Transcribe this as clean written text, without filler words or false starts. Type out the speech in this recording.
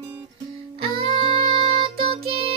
ああ時。